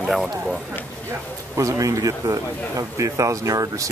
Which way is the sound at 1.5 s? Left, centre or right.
Right.